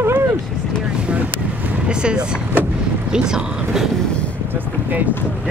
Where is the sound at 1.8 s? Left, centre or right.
Centre.